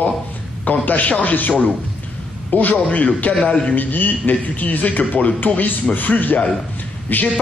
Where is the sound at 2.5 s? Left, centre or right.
Left.